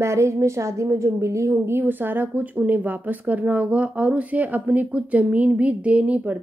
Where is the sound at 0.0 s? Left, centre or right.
Right.